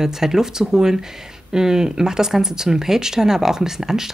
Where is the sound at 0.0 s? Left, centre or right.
Centre.